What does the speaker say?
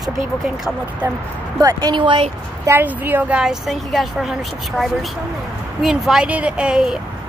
So people can come look at them. But anyway, that is the video, guys. Thank you guys for 100 subscribers. We invited a